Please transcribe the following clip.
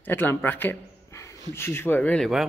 Headlamp bracket, which has worked really well.